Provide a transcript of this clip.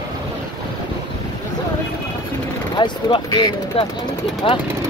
عايز تروح فين انت؟ ها؟